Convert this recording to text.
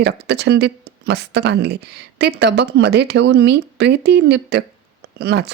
रक्तछंदित मस्तक आणले. ते तबक मध्ये ठेवून मी प्रेती नृत्य नाचू.